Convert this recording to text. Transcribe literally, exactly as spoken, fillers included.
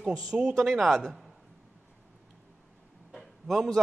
Consulta nem nada. Vamos.